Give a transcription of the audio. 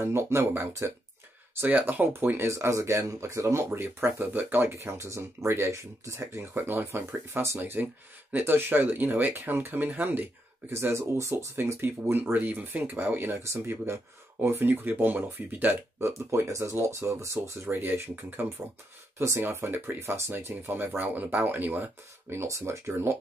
And not know about it. So yeah, the whole point is, as again, like I said, I'm not really a prepper, but Geiger counters and radiation detecting equipment I find pretty fascinating. And it does show that, you know, it can come in handy, because there's all sorts of things people wouldn't really even think about, you know, because some people go, oh, if a nuclear bomb went off, you'd be dead. But the point is there's lots of other sources radiation can come from. Personally, I find it pretty fascinating if I'm ever out and about anywhere. I mean, not so much during lockdown.